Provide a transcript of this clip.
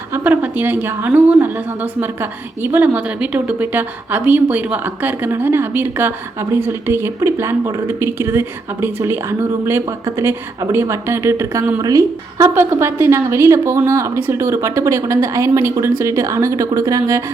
அப்புறம் பார்த்தீங்கன்னா இங்கே அணுவும் நல்லா சந்தோஷமாக இருக்கா. இவளை முதல்ல வீட்டை விட்டு போயிட்டா அபியும் போயிடுவா, அக்கா இருக்கனால தானே அபி இருக்கா அப்படின்னு சொல்லிட்டு எப்படி பிளான் போடுறது பிரிக்கிறது அப்படின்னு சொல்லி அணு ரூம்லேயே பக்கத்துலேயே அப்படியே வட்டம் இட்டுக்கிட்டு இருக்காங்க முரளி. அப்பாவுக்கு பார்த்து நாங்கள் வெளியில் போகணும் அப்படின்னு சொல்லிட்டு ஒரு பட்டுப்படையை கொண்டு வந்து அயன் பண்ணி கொடுன்னு சொல்லிட்டு அணுகிட்ட கொடுக்குறாங்க.